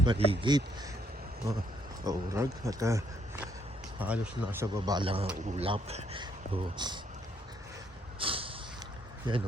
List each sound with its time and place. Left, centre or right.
0.0 s speech: centre
2.0 s speech: centre
8.2 s a sound: centre
9.3 s speech: centre